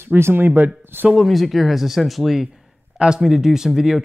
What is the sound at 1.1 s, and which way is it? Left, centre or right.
Speech, centre.